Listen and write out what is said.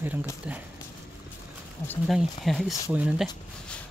이런 것들 상당히 있어 보이는데.